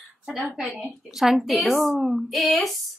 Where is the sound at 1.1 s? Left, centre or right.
Centre.